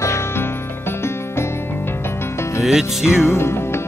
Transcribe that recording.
It's you.